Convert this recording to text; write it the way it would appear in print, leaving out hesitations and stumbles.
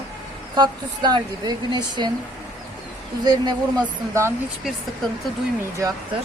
Kaktüsler gibi güneşin üzerine vurmasından hiçbir sıkıntı duymayacaktır.